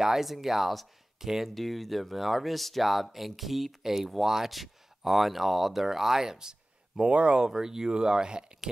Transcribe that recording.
Guys and gals can do the marvelous job and keep a watch on all their items. Moreover, you